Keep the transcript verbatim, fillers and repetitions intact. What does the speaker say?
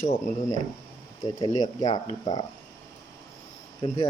โชคไม่รู้เนี่ยแต่จะเลือกยากหรือเปล่า เพื่อนๆ